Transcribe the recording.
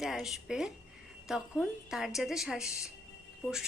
আসবে তখন তার যাতে শ্বাস।